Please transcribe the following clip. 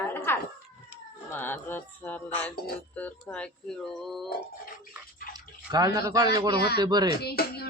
माझा चालला जीव तर काय खेळू. काल नका काळजी गोड होते बरे. टेन्शन घेऊ.